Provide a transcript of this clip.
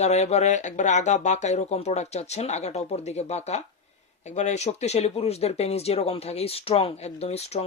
যারা এবারে একবারে আগা বাঁকা এরকম প্রোডাক্ট চাচ্ছেন, আগাটা উপর দিকে বাঁকা, একবারে শক্তিশালী পুরুষদের পেনিস যেরকম থাকে স্ট্রং, একদম স্ট্রং।